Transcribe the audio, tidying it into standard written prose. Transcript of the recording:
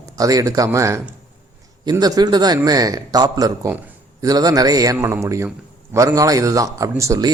அதை எடுக்காமல் இந்த ஃபீல்டு தான் இனிமேல் டாப்பில் இருக்கும், இதில் தான் நிறைய ஏர்ன் பண்ண முடியும், வருங்காலம் இதுதான் அப்படின்னு சொல்லி.